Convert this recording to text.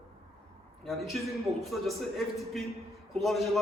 Yani 220 volt kısacası ev tipi kullanıcılar.